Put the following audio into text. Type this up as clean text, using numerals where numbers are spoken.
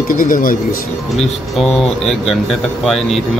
कितनी देर में आई police? Police तो 1 घंटे तक तो आई नहीं थी।